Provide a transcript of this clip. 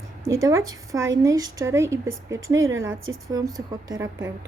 Nie dała Ci fajnej, szczerej i bezpiecznej relacji z Twoją psychoterapeutką.